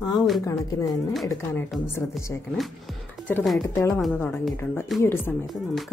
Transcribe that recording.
ആ ഒരു കണക്കിന് തന്നെ എടുക്കാനായിട്ടൊന്ന് ശ്രദ്ധിച്ചേക്കണേ. ചെറുതായിട്ട് തിള വന്ന് തുടങ്ങിയിട്ടുണ്ട്. ഈ ഒരു സമയത്ത് നമുക്ക്